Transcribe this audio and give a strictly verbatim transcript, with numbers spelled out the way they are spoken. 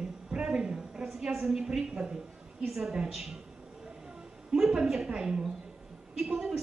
Правильно розв'язані приклади і задачі. Ми пам'ятаємо, і коли ви